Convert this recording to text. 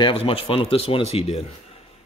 Have as much fun with this one as he did.